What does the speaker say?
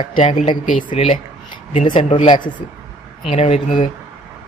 റെക്റ്റാങ്കിളിന്റെ ഒക്കെ കേസിൽ അല്ലേ, ഇതിന്റെ സെൻട്രോയിഡൽ ആക്സിസ് എങ്ങനെയാണ് വരുന്നത്?